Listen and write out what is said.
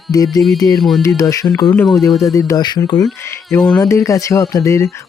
দেবদেবীদের মন্দির দর্শন করুন এবং দেবতাদের দর্শন করুন এবং ওনাদের কাছেও আপনাদের।